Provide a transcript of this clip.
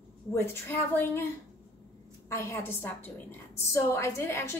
With traveling, I had to stop doing that. So I did actually